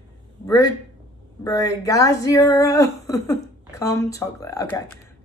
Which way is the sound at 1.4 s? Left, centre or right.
Centre.